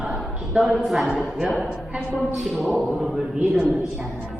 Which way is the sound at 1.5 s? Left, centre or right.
Centre.